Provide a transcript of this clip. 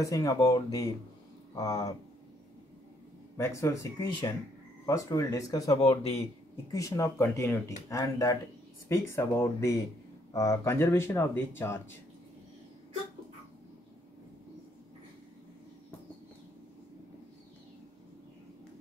Discussing about the Maxwell's equation. First we will discuss about the equation of continuity, and that speaks about the conservation of the charge.